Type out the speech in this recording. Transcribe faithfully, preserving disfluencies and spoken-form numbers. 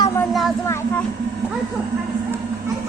Almam lazım arkadaşlar. Hadi.